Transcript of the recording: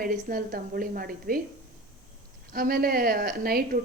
ಮೆಡಿಸ್ನಲ್ ತಂಬುಳಿ ಮಾಡಿದ್ವಿ. ಆಮೇಲೆ ನೈಟ್.